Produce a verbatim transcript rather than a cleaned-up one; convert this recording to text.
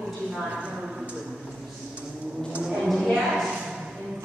Do not know the good news. And yet, in